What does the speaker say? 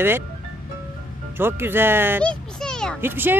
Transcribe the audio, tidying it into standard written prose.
Evet. Çok güzel. Hiçbir şey yok. Hiçbir şey.